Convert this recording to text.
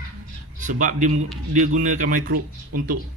Sebab dia gunakan mikrob untuk.